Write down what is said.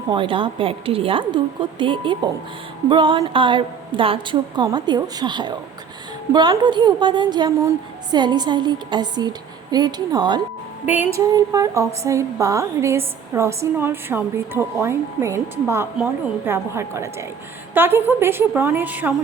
ময়লা, ব্যাকটেরিয়া দূর করতে এবং ব্রণ আর দাগছোপ কমাতেও সহায়ক। ব্রণরোধী উপাদান যেমন salicylic acid, retinol, benzoyl peroxide বা রেসরসিনল সমৃদ্ধ অয়েন্টমেন্ট বা মলম ব্যবহার করা যায়। ত্বকে খুব বেশি ব্রণের সমস্যা।